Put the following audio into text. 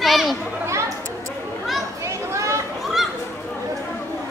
Feni.